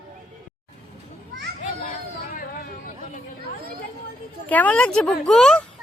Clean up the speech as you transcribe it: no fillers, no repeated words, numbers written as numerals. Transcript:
কেমন লাগছে বুগ্গু?